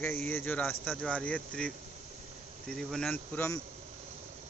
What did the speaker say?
ये जो रास्ता जो आ रही है तिरुवनंतपुरम।